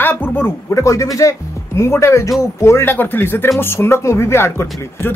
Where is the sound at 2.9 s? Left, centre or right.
Left.